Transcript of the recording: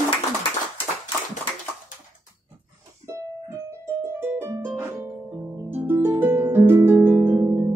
(no speech)